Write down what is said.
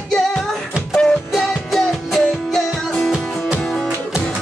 Yeah, oh yeah, yeah, yeah, yeah.